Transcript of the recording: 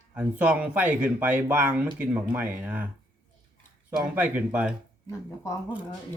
อันซองไฟขึ้นไปบางไม่กินหมากไหม้นะ ซองไฟขึ้นไป นั่นเจ้าของเขาเหรอ